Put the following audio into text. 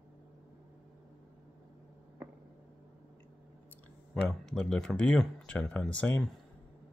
Well, a little different view, trying to find the same.